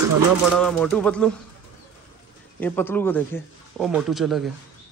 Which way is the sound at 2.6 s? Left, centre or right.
Centre.